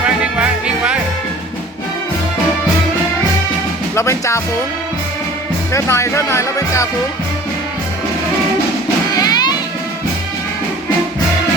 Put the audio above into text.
ไว้นิ่งไว้นิ่งไว้ เราเป็นจ่าฝูง เชิดหน่อยเชิดหน่อยเราเป็นจ่าฝูง